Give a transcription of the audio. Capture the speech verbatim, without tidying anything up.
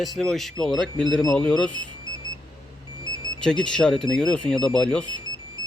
Sesli ve ışıklı olarak bildirimi alıyoruz. Çekiç işaretini görüyorsun ya da balyoz.